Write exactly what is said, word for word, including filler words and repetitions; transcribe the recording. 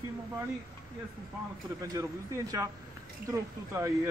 Filmowali. Jest tu pan, który będzie robił zdjęcia. Druk tutaj.